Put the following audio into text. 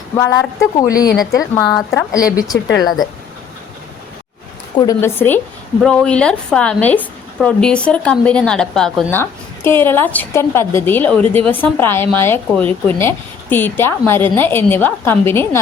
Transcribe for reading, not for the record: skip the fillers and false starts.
വളർത്തു കൂലി ഇനത്തിൽ മാത്രം ലഭിച്ചിട്ടുള്ളത്. Kudumbashree broiler farmers producer company നടപ്പാക്കുന്ന കേരള ചിക്കൻ പദ്ധതിയിൽ ഒരു ദിവസം പ്രായമായ കോഴിക്കുഞ്ഞ്, തീറ്റ, മരുന്ന് എന്നിവ കമ്പനി.